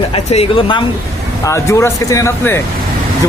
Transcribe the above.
আচ্ছা, এগুলোর নাম যুবরাজকে চেনেন আপনি?